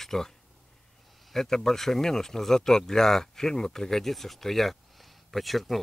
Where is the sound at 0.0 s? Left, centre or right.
Centre.